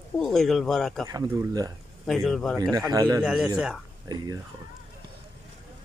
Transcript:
والله يجعل البركة. الحمد لله. الله يجعل البركة، الحمد لله على ساعة. اييه خويا.